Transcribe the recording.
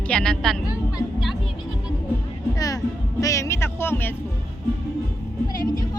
แขนนั้นตัน เออ ตัวเองมีตะโค้งเมียสูง ไม่ได้ไม่ใช่